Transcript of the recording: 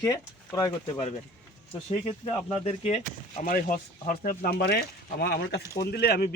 ক্রয় করতে পারবেন। তো সেই ক্ষেত্রে আপনাদেরকে আমার এই হোয়াটসঅ্যাপ নাম্বারে আমার কাছে ফোন দিলে আমি।